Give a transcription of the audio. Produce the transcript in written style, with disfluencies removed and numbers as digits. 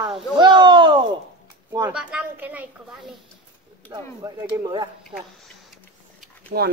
Vô. Ngon. Bạn ăn cái này của bạn đi. Đâu, vậy đây cái mới à? Đây. Ngon.